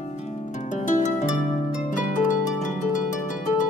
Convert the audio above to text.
(no speech)